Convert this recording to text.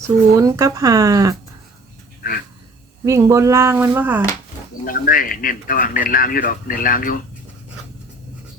0กับ5 อ่า วิ่งบนล่างมันบ่ค่ะ เน้นล่างได้เน้นตะวังเน้นล่างอยู่ดอกเน้นล่างอยู่